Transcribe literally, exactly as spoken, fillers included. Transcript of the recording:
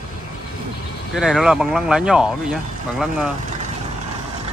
Cái này nó là bằng lăng lá nhỏ quý vị nhá, bằng lăng.